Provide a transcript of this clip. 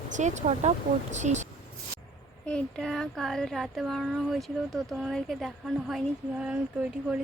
6:25। এটা কাল রাতে বানানো হয়েছিল, তো তোমাদেরকে দেখানো হয়নি কীভাবে আমি তৈরি করে।